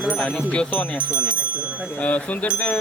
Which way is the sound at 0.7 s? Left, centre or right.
Left.